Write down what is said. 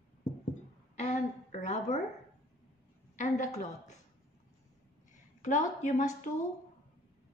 And rubber and the cloth. Cloth you must to.